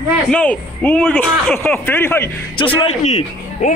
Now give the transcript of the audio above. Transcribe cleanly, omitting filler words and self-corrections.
Now, oh my God, very high, just like me. Oh.